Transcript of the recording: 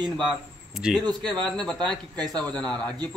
3 बार जी। फिर उसके बाद में बताएं कि कैसा वजन आ रहा है।